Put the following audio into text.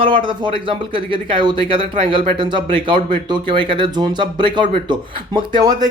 मला वाटतं, for example, कधी कधी काय होतं, एखाद्या ट्रायंगल पॅटर्नचा ब्रेकआउट भेटतो किंवा एखाद्या झोनचा ब्रेकआउट भेटतो, मग तेव्हा ते.